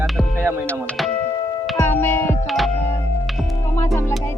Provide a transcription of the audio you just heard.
આ તમે કયા મહિનામાં લગાવી? આ અમે આપણે ચોમાસામાં લગાવી.